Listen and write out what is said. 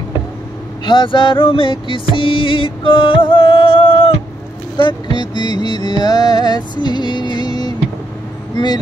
हजारों में किसी को तकदीर ऐसी।